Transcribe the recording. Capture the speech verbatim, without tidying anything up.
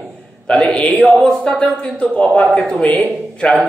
তাহলে এই অবস্থাতেও কিন্তু কপারকে তুমি।